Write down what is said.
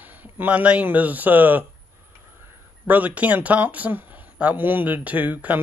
My name is Brother Ken Thompson. I wanted to come